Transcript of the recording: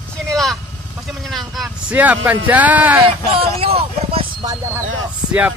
Sinilah, pasti menyenangkan. Siap, Kanca. Leo Brebes Banjarharjo. Siap.